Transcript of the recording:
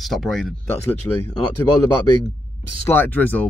Stop raining. That's literally, I'm not too bothered about being slight drizzle.